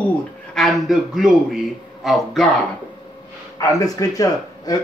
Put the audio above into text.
And the glory of God. And the scripture